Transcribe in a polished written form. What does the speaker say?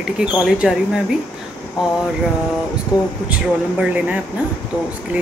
बेटी की कॉलेज जा रही हूँ मैं अभी और उसको कुछ रोल नंबर लेना है अपना, तो उसके लिए।